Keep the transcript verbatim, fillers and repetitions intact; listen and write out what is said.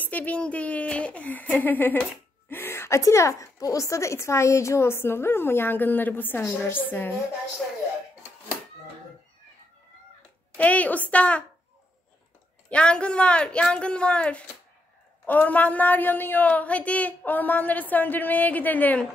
İşte bindi. Atilla, bu usta da itfaiyeci olsun, olur mu? Yangınları bu söndürsün. Hey usta! Yangın var, yangın var. Ormanlar yanıyor. Hadi ormanları söndürmeye gidelim.